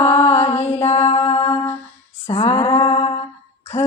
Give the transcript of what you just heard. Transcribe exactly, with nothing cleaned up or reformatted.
पाहिला. सारा.